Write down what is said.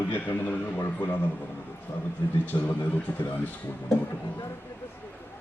രോഗിയൊക്കെ ഉണ്ടെന്ന് പറഞ്ഞാൽ കുഴപ്പമില്ലാന്നാണ് പറഞ്ഞത്. സാവിത്രി ടീച്ചറുടെ നേതൃത്വത്തിലാണ് ഈ സ്കൂൾ മുന്നോട്ട് പോകുന്നത്.